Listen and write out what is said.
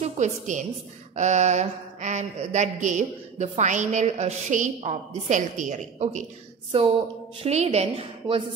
Questions and that gave the final shape of the cell theory. Okay, so Schleiden was a